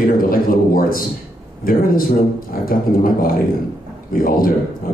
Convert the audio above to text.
They're like little warts. They're in this room. I've got them in my body, and we all do.